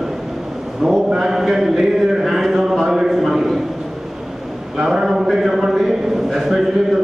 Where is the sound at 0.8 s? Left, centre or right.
Centre.